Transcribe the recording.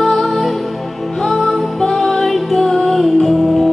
हांव पाळटलो.